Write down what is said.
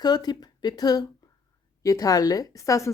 Kağıt ip ve tığ yeterli. İsterseniz